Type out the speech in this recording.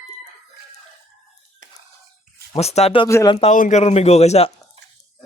Mas tsada pa sa ilang taon karon migo kaysa.